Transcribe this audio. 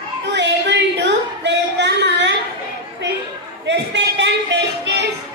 To able to welcome our respect and prestige.